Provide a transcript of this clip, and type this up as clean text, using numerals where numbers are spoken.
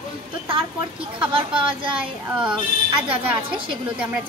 তো তারপর কি খাবার পাওয়া যায় আর যা যা আছে সেগুলোতে আমরা।